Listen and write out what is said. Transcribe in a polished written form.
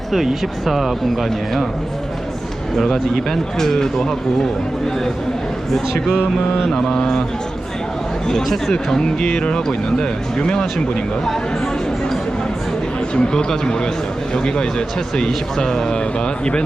24 공간이에요. 여러 가지 이벤트도 하고 근데 지금은 아마 이제 체스 경기를 하고 있는데 유명하신 분인가요? 지금 그것까지 모르겠어요. 여기가 이제 체스 24가 이벤트.